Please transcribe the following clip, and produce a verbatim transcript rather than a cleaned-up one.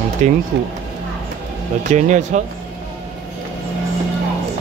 顶埔的接列车。